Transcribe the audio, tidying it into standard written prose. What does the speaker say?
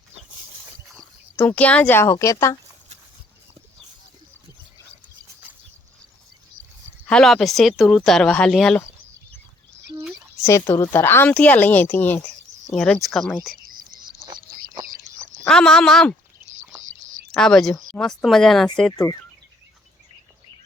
તું ક્યાં જાહો કેતા? હાલો, આપે સેતુર ઉતારવા હાલી. હાલો, સેતુર ઉતાર. આમથી હાલ, અહીંયાથી, અહીંયાથી, અહીંયા રજકામાંથી. આમ આમ આમ, આ બાજુ. મસ્ત મજાના સેતુર.